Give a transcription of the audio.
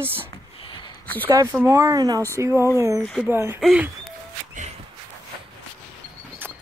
Subscribe for more, and I'll see you all there. Goodbye.